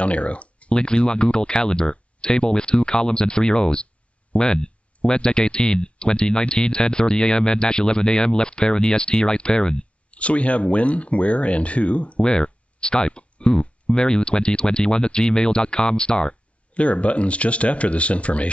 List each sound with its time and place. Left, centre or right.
0.0 s speech: left
0.7 s speech: left
10.1 s speech: left
12.3 s speech: left